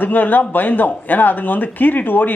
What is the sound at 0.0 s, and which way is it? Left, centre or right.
Speech, left.